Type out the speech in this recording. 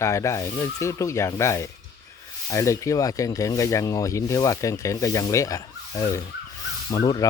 ตายได้ เงินซื้อทุกอย่างได้ ไอ้เหล็กที่ว่าแข็งๆก็ยังงอหินที่ว่าแข็งๆก็ยังเละอ่ะ เออ มนุษย์เรา